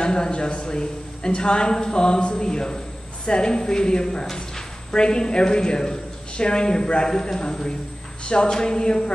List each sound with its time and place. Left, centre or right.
0.0 s a woman's voice: left